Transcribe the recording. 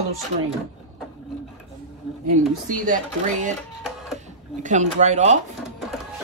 Screen. And you see that thread, it comes right off.